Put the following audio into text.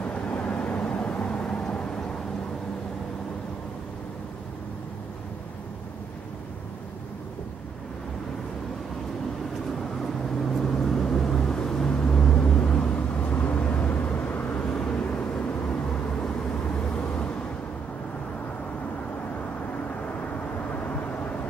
(no speech)